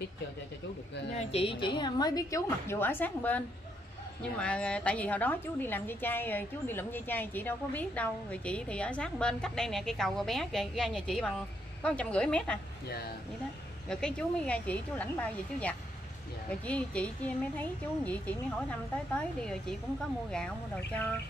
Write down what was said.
Biết cho chú được. Chị chỉ mới biết chú mặc dù ở sát bên, nhưng mà tại vì hồi đó chú đi làm dây chai rồi chú đi lụm dây chai chị đâu có biết đâu, rồi chị thì ở sát bên cách đây nè, cây cầu rồi bé kìa, ra nhà chị bằng có 150 mét à. Vậy đó. Rồi cái chú mới ra chị, chú lãnh bao gì chú giặt. Rồi chị mới thấy chú vậy, chị mới hỏi thăm tới tới đi, rồi chị cũng có mua gạo mua đồ cho.